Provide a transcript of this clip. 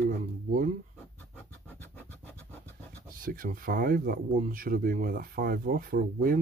and 1. 6 and 5. That 1 should have been where that 5 was for a win.